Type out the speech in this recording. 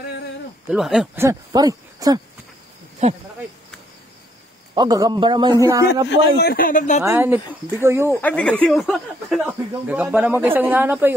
Dalawa. Ayun, asan? Pare, asan? Asan? Oh, gagamba naman yung hinahanap mo ay. Hinahanap natin. Ay, bigoyo. Ay, bigoyo. Gagamba naman kasi ang hinahanap ay.